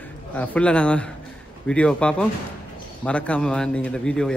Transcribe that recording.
ஃபுல்லாக நாங்கள் வீடியோவை பார்ப்போம். மறக்காமல் நீங்கள் இந்த வீடியோ.